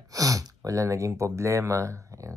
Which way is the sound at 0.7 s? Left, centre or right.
Right.